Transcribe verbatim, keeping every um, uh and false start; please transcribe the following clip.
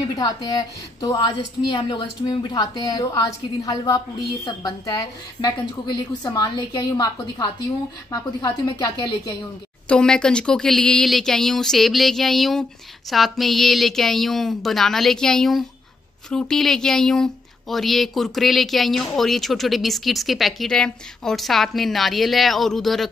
बिठाते हैं। तो आज अष्टमी है, हम लोग अष्टमी में बिठाते हैं। तो आज के दिन हलवा पूड़ी ये सब बनता है। मैं कंजकों के लिए कुछ सामान लेके आई हूँ, मैं आपको दिखाती हूँ मैं आपको दिखाती हूँ मैं क्या क्या लेके आई हूँ उनके। तो मैं कंजकों के लिए ये लेके आई हूँ, सेब लेके आई हूँ, साथ में ये लेके आई हूँ, बनाना लेके आई हूँ, फ्रूटी लेके आई हूँ और ये कुरकुरे लेके आई हूँ और ये छोटे छोटे बिस्किट्स के पैकेट हैं और साथ में नारियल है और उधर।